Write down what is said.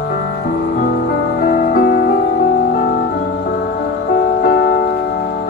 (no speech)